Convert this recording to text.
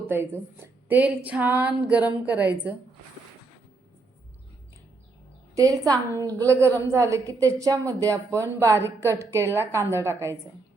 ओतायचं. तेल छान गरम करायचं. तेल चांगलं गरम झालं की त्याच्यामध्ये आपण बारीक कट केलेला कांदा टाकायचा.